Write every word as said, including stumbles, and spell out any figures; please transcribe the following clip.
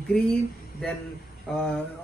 Green, then uh,